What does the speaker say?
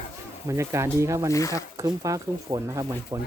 บรรยากาศดีครับวันนี้ครับครึ้มฟ้าครึ้มฝนนะครับเหมือนฝน